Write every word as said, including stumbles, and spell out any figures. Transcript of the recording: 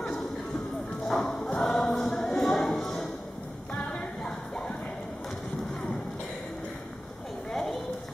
Louder? Yeah. Okay. Okay, ready?